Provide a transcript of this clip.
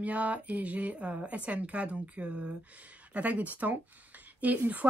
Et j'ai SNK, donc l'attaque des titans. Et une fois